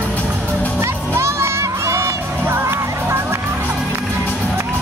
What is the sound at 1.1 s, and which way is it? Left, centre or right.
Music, right.